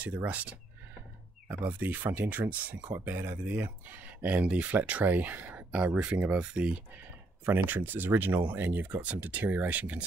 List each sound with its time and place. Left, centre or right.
0.0 s speech: centre
7.4 s speech: right